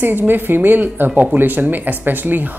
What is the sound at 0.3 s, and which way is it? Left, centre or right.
A woman's voice, right.